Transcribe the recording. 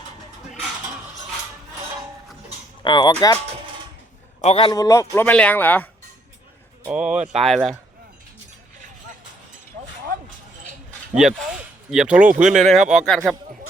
อ้าวออกัส ออกัสรถไม่แรงเหรอ โอ้ยตายแล้ว เหยียบทะลุพื้นเลยนะครับออกัสครับ